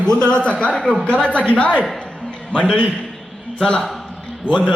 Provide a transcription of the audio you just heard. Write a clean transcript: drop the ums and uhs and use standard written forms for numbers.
गोंधळाचा कार्यक्रम करायचा की नाही? मंडळी, चला गोंधळ.